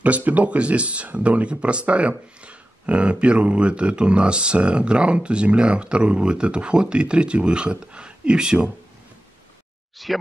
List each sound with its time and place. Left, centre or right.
0.0 s speech: right
10.0 s speech: centre